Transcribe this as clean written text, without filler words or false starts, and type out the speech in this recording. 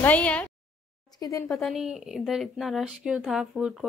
नहीं यार। आज के दिन पता नहीं इधर इतना रश क्यों था फूड।